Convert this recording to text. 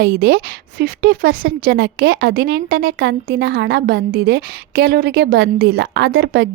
ಇದೆ. 50% ಜನಕ್ಕೆ 18ನೇ ಕಂತಿನ ಹಣ ಬಂದಿದೆ, ಕೆಲವರಿಗೆ ಬಂದಿಲ್ಲ. ಅದರ ಬಗ್ಗೆ.